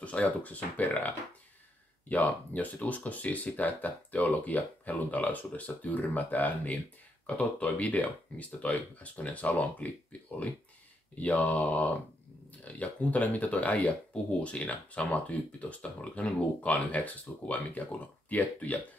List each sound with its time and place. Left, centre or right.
0.0 s speech: left
11.1 s speech: left